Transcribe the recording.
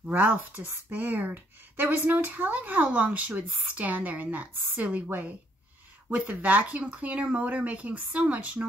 Ralph despaired. There was no telling how long she would stand there in that silly way. With the vacuum cleaner motor making so much noise.